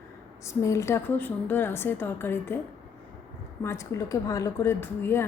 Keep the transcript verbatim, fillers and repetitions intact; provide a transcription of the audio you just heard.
স্মেলটা খুব সুন্দর আসে তরকারিতে। মাছগুলোকে ভালো করে ধুয়ে।